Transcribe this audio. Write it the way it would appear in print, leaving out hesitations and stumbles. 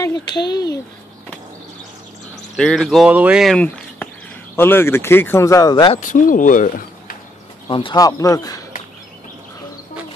In the cave. There to go all the way in. Oh look, the cave comes out of that too or what? On top, look.